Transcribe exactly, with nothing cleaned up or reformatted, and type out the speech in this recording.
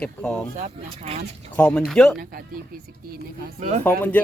ก็บของ ซับนะคะ ของมันเยอะ นะคะ ที พี สกินนะคะ ของมันเยอะ